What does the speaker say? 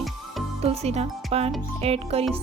તુલસીના પાન એડ કરીશું.